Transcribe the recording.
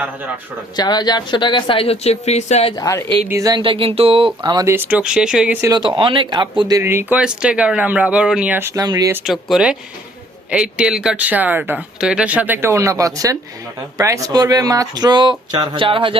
4800 টাকা। 4800 টাকা। সাইজ হচ্ছে ফ্রি সাইজ। আর এই ডিজাইনটা কিন্তু আমাদের স্টক শেষ হয়ে গেছিল, তো অনেক আপুদের রিকোয়েস্টের কারণে আমরা আবারও নিয়ে আসলাম রিস্টক করে এই টেল কাট সারাটা। তো এটার সাথে একটা ওড়না পাচ্ছেন। প্রাইস পড়বে মাত্র 4000।